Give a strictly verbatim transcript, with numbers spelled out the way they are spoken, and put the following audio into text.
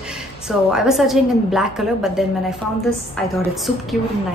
So I was searching in black color, but then when I found this, I thought it's super cute and